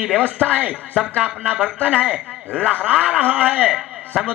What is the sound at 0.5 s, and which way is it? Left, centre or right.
A man's voice, right.